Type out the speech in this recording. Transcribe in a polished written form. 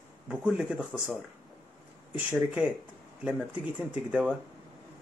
بكل كده اختصار، الشركات لما بتيجي تنتج دواء.